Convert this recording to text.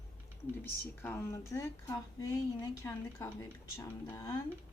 Burada bir şey kalmadı. Kahve yine kendi kahve bütçemden.